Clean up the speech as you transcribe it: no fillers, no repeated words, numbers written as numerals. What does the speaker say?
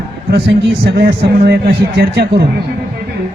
प्रसंगी सगळ्या समन्वयकाशी चर्चा करून.